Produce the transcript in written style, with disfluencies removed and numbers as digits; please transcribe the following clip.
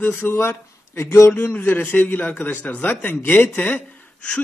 Sıvı var. Gördüğün üzere sevgili arkadaşlar zaten GT şu